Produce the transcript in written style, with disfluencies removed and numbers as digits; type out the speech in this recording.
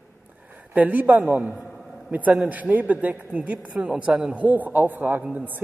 Der Libanon mit seinen schneebedeckten Gipfeln und seinen hochaufragenden